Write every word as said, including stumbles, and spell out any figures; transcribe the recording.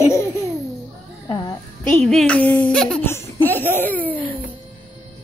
Uh, baby.